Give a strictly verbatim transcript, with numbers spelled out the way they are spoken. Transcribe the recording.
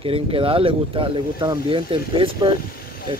Quieren quedar, les gusta, les gusta el ambiente en Pittsburgh.